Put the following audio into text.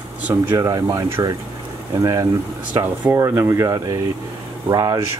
Some Jedi Mind Trick, and then Stylophora, and then we got a Raj.